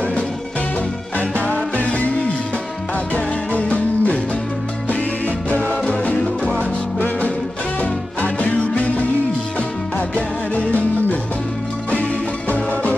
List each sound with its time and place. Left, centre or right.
1.5 s music: left
3.5 s music: left
8.5 s music: left